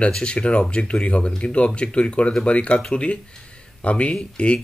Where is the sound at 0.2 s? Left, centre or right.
Left.